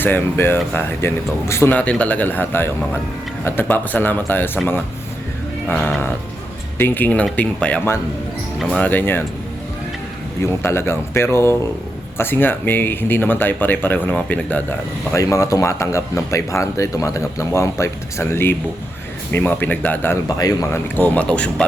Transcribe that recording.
December, kahit ganito. Gusto natin talaga lahat tayo umangat. At nagpapasalamat tayo sa mga thinking ng Team Payaman, na mga ganyan. Yung talagang, pero kasi nga, may hindi naman tayo pare-pareho ng mga pinagdadaanan. Baka yung mga tumatanggap ng 500, tumatanggap ng 1,500, 1,000, may mga pinagdadaanan. Baka yung mga may comatose yung